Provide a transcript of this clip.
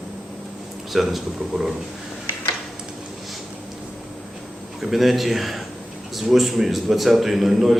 Снятинського прокурора. В кабінеті з 8, з 20:00.